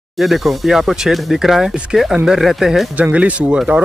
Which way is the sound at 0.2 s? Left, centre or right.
Centre.